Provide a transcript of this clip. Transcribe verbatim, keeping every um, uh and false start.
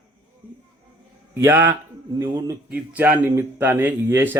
या निवडणुकीच्या निमित्ताने यश.